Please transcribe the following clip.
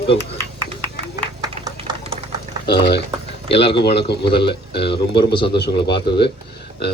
எல்லாருக்கும் வணக்கம். முதல்ல ரொம்ப ரொம்ப சந்தோஷம் உங்களை பார்த்தது.